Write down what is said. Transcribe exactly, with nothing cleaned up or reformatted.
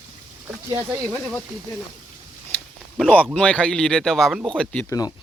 เจียใส่อีกมันจะบ่ติดเลยนะ มันออกหน่วยคักอีหลีเด้แต่ว่ามันบ่ค่อยติดพี่น้อง